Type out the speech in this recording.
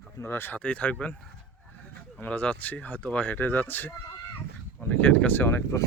আপনারা সাথেই থাকবেন। আমরা যাচ্ছি, হয়তো বা হেঁটে যাচ্ছি। অনেকের কাছে অনেক প্রশ্ন।